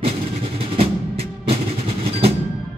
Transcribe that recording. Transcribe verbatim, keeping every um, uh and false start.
(no speech)